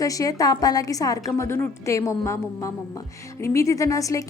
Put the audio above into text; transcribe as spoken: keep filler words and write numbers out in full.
कशी आहे, ताप आला की सारखं मधून उठते, mamma mamma mamma, आणि मी तिथं नसले.